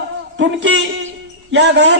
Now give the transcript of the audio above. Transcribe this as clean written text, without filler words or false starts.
टुनकी या गावामध्ये.